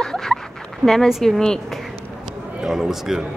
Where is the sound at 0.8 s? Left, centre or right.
Right.